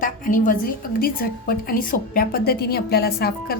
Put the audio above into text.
आणि वजरी अगदी झटपट आणि सोप्या पद्धतीने आपल्याला साफ कर.